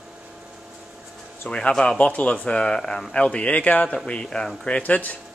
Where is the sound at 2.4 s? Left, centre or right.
Centre.